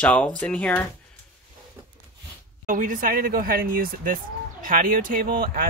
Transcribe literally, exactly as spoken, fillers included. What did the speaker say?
Shelves in here. So we decided to go ahead and use this patio table as